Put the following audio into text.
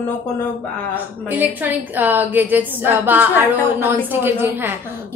কোনো electronic gadgets বা আরো ননস্টিকের, হ্যাঁ।